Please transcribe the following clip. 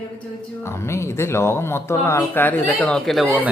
ചോദിച്ചു. അമ്മേ, ഇത് ലോകം മൊത്തമുള്ള ആൾക്കാർ ഇതൊക്കെ നോക്കിയല്ലേ പോകുന്നത്.